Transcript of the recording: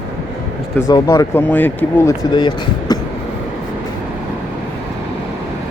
Бачите, заодно рекламує, які вулиці, де як.